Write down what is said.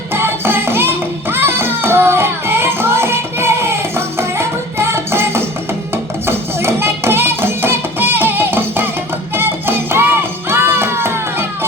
പോരട്ടെ പോരട്ടെ നമ്മുടെ മുത്തപ്പൻ. തുള്ളട്ടെ തുള്ളട്ടെ അക്കരെ മുത്തപ്പൻ.